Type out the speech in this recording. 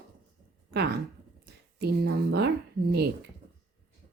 কান, 3 নাম্বার নেক।